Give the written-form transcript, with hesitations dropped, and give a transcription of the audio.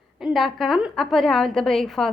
ഉണ്ടാക്കണം. അപ്പോൾ രാവിലത്തെ ബ്രേക്ക്ഫാസ്റ്റ്.